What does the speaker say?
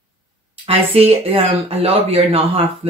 I see a lot of you are not have.